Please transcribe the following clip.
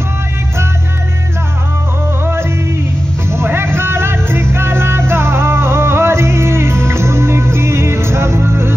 कोई काजल लाओरी, मोहे काला टीका लगाओरी, उनकी छब।